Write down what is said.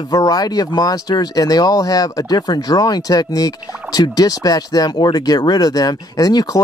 A variety of monsters, and they all have a different drawing technique to dispatch them or to get rid of them. And then you collect